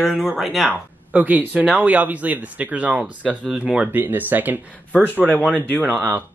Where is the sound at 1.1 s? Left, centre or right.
Right.